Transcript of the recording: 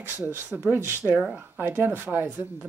Texas. The bridge there identifies it in the